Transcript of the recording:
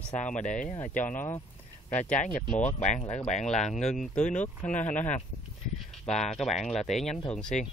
Sao mà để cho nó ra trái nghịch mùa các bạn, là các bạn là ngưng tưới nước nó ha, và các bạn là tỉa nhánh thường xuyên.